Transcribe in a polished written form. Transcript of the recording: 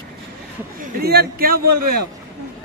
अरे यार क्या बोल रहे हैं आप?